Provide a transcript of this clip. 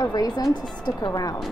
A reason to stick around.